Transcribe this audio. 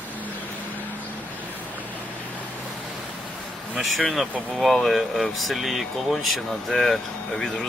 Ми щойно побували в селі Колонщина, де від